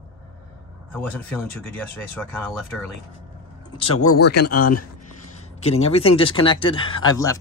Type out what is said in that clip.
I wasn't feeling too good yesterday, so I kind of left early. So we're working on getting everything disconnected. I've left